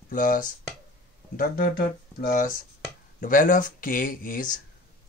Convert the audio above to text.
Plus dot dot dot plus the value of k is.